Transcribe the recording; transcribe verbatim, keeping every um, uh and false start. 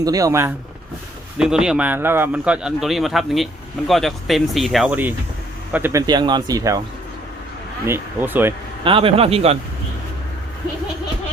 ตัวนี้ออกมา ดึงตัวนี้ออกมาแล้วก็มันก็อันตัวนี้มาทับอย่างนี้ มันก็จะเต็มสี่แถวพอดี ก็จะเป็นเตียงนอนสี่แถว นี่โอ้สวยอ้าวเป็นพนักพิงก่อน